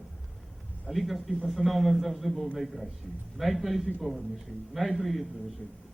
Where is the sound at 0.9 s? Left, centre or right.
Centre.